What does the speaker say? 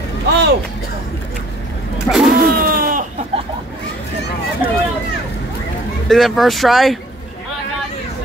Oh! Oh! Is that first try?